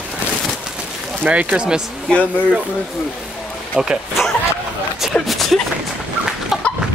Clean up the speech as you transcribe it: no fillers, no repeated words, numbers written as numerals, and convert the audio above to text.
Merry Christmas. Yeah, Merry Christmas. Okay.